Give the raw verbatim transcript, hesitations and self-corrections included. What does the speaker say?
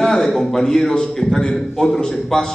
De compañeros que están en otros espacios.